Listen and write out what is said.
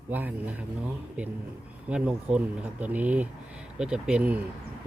ว่านนะครับเนาะเป็นว่านมงคลนะครับ ตัวนี้ก็จะเป็น